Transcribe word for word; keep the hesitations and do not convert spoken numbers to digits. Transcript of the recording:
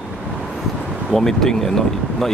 Vomiting and not not.